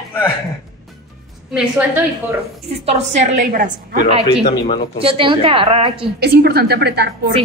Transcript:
Me suelto y corro. Es torcerle el brazo, ¿no? Pero aprieta mi mano con Yo tengo que agarrar aquí. Es importante apretar porque...